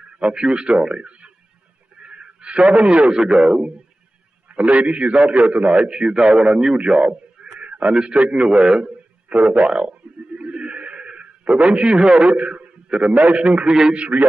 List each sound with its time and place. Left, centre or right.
0.2 s a man's voice: right
2.0 s a sound: right
2.7 s a man's voice: right
4.5 s a man's voice: right
7.6 s a sound: right
7.9 s a man's voice: right
9.3 s a man's voice: right
9.8 s a sound: right
12.3 s a man's voice: right